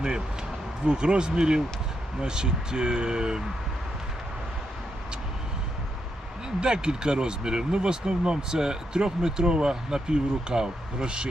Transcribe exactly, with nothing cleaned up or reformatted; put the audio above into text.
Двох розмірів, значить, е, ну, декілька розмірів. Ну, в основному це трьохметрова напіврукав.